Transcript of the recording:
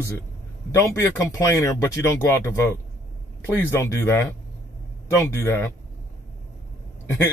It. Don't be a complainer, but you don't go out to vote. Please don't do that. Don't do that.